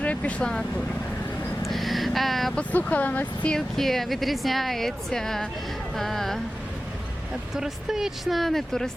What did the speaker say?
Вже пішла на тур. Послухала, настільки відрізняється туристична, не туристична.